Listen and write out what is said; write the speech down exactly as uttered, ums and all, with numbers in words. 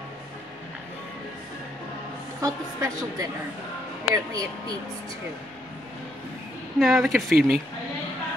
It's called the special dinner. Apparently it feeds two. Nah, they could feed me.